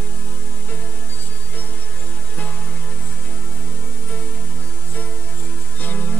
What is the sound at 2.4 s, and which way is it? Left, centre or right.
Music, left.